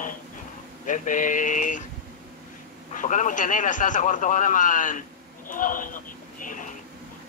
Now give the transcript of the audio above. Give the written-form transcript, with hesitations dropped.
Pepe. Huwag ka na magtsinelas, nasa kwarto ka naman.